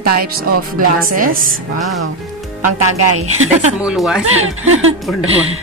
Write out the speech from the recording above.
Types of glasses. Wow. Pangtagay. The small one for the one.